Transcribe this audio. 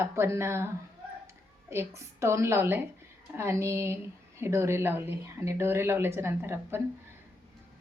आपण एक स्टोन लावलं आहे आणि हे दोरे लावले आणि दोरे लावल्याच्या नंतर आपण.